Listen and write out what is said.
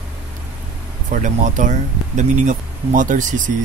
For the motor, the meaning of motor CC.